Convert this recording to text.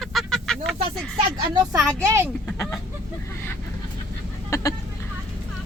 Nung sa sigsag, ano, saging.